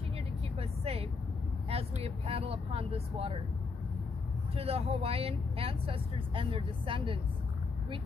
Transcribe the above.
Continue to keep us safe as we paddle upon this water. To the Hawaiian ancestors and their descendants, we